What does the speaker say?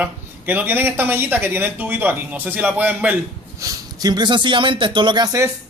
Que no tienen esta mallita que tiene el tubito aquí. No sé si la pueden ver. Simple y sencillamente esto lo que hace es